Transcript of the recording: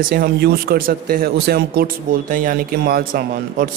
से हम यूज़ कर सकते हैं उसे हम गुड्स बोलते हैं, यानी कि माल सामान। और।